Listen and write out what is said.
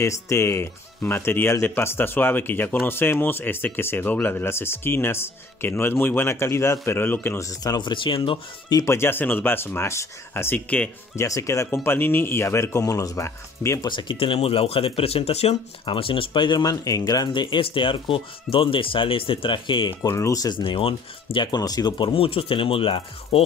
Este material de pasta suave que ya conocemos, este que se dobla de las esquinas, que no es muy buena calidad, pero es lo que nos están ofreciendo. Y pues ya se nos va Smash, así que ya se queda con Panini y a ver cómo nos va. Bien, pues aquí tenemos la hoja de presentación, Amazing Spider-Man en grande, este arco donde sale este traje con luces neón, ya conocido por muchos. Tenemos la hoja